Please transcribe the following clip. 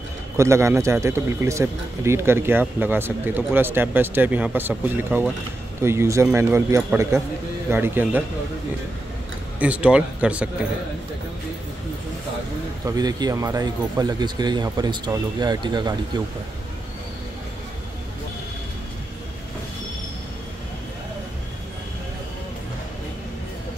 खुद लगाना चाहते हैं तो बिल्कुल इसे रीड करके आप लगा सकते हैं। तो पूरा step by step यहाँ पर सब कुछ लिखा हुआ है, तो यूज़र मैनुअल भी आप पढ़कर गाड़ी के अंदर इंस्टॉल कर सकते हैं। तो अभी देखिए हमारा ये गोफर लगेज के लिए यहाँ पर इंस्टॉल हो गया अर्टिगा गाड़ी के ऊपर।